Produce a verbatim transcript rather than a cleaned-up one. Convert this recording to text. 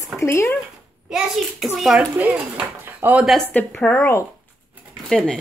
Clear? Yeah, she's clear. Sparkly? Oh, that's the pearl finish.